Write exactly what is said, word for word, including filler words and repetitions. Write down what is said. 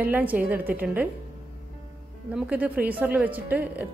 എല്ലാം ചെയ്തെടുത്തിട്ടുണ്ട്. നമുക്കിത് ഫ്രീസറിൽ വെച്ചിട്ട്.